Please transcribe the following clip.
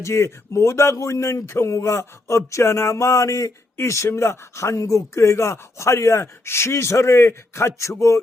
못하고 있는 경우가 없지 않아 많이 있습니다. 한국교회가 화려한 시설을 갖추고